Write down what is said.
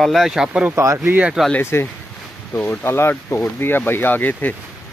ट्राला शापर उतार लिया है ट्राले से, तो ट्राला तोड़ दिया, भाई आगे थे।